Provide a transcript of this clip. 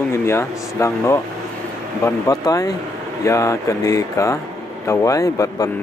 Ngin ya sedang no ban batai ya kani ka dawai bat ban.